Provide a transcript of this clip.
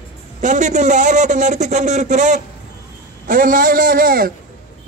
கண்டித்து இந்த ஆர்ப்பாட்டம் நடத்தி கொண்டிருக்கிறோம். அதன் வாயிலாக.